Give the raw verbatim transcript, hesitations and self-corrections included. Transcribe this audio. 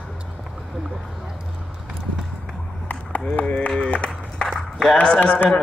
Hey. Yeah, as, as Ben.